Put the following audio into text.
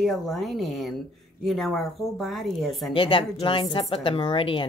Realigning, you know, our whole body is an energy that lines up with the meridian.